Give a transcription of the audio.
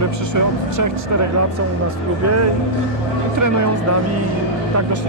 Przyszły od 3-4 lat, są u nas w klubie i trenują z nami. Tak doszli.